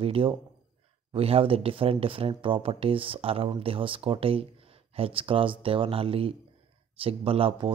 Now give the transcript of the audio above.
Video. We have the different properties around the Hoskote, H Cross, Devanahalli, Chikballapur,